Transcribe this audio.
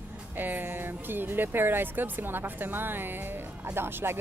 Puis le Paradise Club, c'est mon appartement dans Hochelaga.